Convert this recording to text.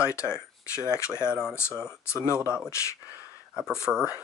Cytec should actually had on it, so it's the mil dot, which I prefer.